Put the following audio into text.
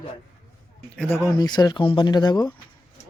এ দেখো মিক্সারের কোম্পানিটা দেখো।